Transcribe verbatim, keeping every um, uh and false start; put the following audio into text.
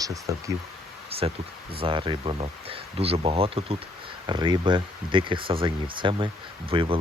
Ставків все тут зариблено. Дуже багато тут риби, диких сазанів. Це ми вивели.